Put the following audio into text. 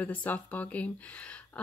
The softball game.